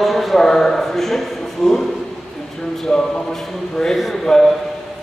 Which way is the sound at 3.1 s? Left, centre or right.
Centre.